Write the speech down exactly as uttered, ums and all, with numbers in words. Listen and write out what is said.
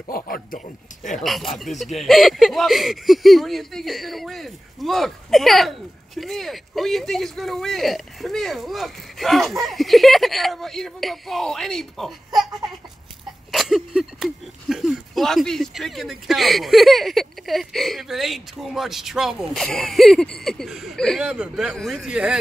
Dog don't care about this game. Fluffy, who do you think is gonna win? Look, run, come here. Who do you think is gonna win? Come here, look, come. Eat, pick out of a, eat it from a bowl, any bowl. Fluffy's picking the Cowboys. If it ain't too much trouble for him. Remember, bet with your head.